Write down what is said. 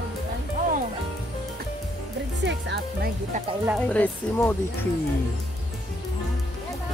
Oh. Grade 6 at may kita kaila. Prezzemolo tree.